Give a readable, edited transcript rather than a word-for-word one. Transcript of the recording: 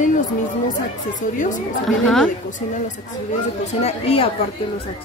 Los mismos accesorios, o sea, vienen lo de cocina, los accesorios de cocina y aparte los accesorios.